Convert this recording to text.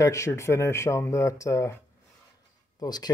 Textured finish on that those.